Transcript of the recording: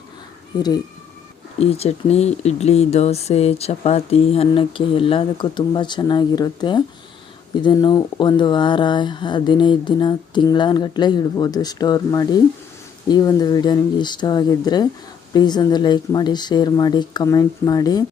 ಇರಿ. ಈ ಚಟ್ನಿ ಇಡ್ಲಿ, ದೋಸೆ, ಚಪಾತಿ, ಅನ್ನಕ್ಕೆ ಎಲ್ಲದಕ್ಕೂ ತುಂಬ ಚೆನ್ನಾಗಿರುತ್ತೆ. ಇದನ್ನು ಒಂದು ವಾರ, 15 ದಿನ, ತಿಂಗಳಾನುಗಟ್ಟಲೆ ಇಡ್ಬೋದು ಸ್ಟೋರ್ ಮಾಡಿ. ಈ ಒಂದು ವಿಡಿಯೋ ನಿಮಗೆ ಇಷ್ಟವಾಗಿದ್ದರೆ ಪ್ಲೀಸ್ ಒಂದು ಲೈಕ್ ಮಾಡಿ, ಶೇರ್ ಮಾಡಿ, ಕಮೆಂಟ್ ಮಾಡಿ.